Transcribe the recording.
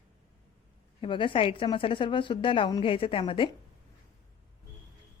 हे बघा, साईडचा मसाला सर्व सुद्धा लावून घ्यायचा त्यामध्ये.